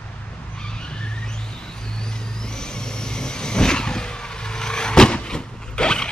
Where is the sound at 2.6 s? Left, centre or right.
Centre.